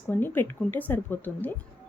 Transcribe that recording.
పెట్టుకుంటే సరిపోతుంది.